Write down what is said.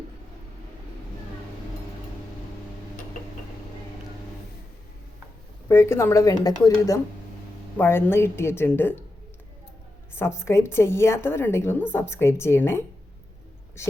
അപ്പോഴേക്കും നമ്മുടെ വെണ്ടക്ക ഒരുവിധം വഴന്ന് കിട്ടിയിട്ടുണ്ട്. സബ്സ്ക്രൈബ് ചെയ്യാത്തവരുണ്ടെങ്കിൽ ഒന്ന് സബ്സ്ക്രൈബ് ചെയ്യണേ.